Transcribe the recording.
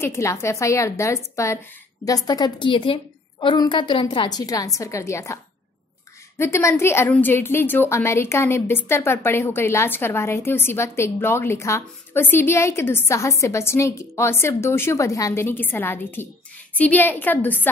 के खिलाफ एफआईआर दर्ज पर दस्तखत किए थे और उनका तुरंत रांची ट्रांसफर कर दिया था। वित्त मंत्री अरुण जेटली, जो अमेरिका ने बिस्तर पर पड़े होकर इलाज करवा रहे थे, उसी वक्त एक ब्लॉग लिखा और सीबीआई के दुस्साहस से बचने की और सिर्फ दोषियों पर ध्यान देने की सलाह दी थी। सीबीआई का दुस्साहस।